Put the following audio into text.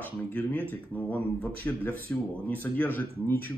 Герметик, но он вообще для всего. Он не содержит ничего.